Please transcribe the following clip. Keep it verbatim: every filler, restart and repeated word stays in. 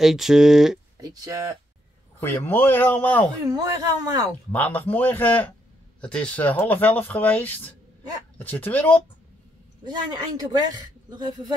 Eet ze. Eet ze. Goedemorgen allemaal. Goedemorgen allemaal. Maandagmorgen. Het is uh, half elf geweest. Ja. Het zit er weer op. We zijn een eind op weg. Nog even.